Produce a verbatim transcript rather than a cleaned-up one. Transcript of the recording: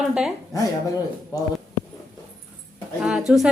ఉంటాయా? ఆ, యాభై. చూసారు.